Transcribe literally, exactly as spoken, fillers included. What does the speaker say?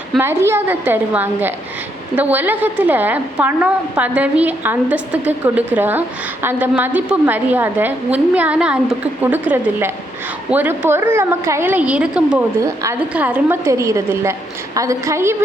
மரியாதை தருவாங்க. இந்த உலகத்தில் பணம், பதவி, அந்தஸ்துக்கு கொடுக்குற அந்த மதிப்பு மரியாதை உண்மையான அன்புக்கு கொடுக்கறதில்ல. ஒரு பொருள் நம்ம கையில் இருக்கும்போது அதுக்கு அருமை தெரிகிறதில்ல. அது கை.